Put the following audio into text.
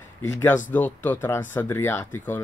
Il gasdotto transadriatico.